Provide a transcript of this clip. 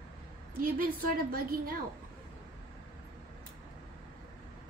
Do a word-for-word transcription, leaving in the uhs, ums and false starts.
You've been sort of bugging out.